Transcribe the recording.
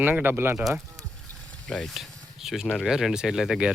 డబ్బులు అంటావా? రైట్, చూసినారుగా రెండు సైడ్లు అయితే.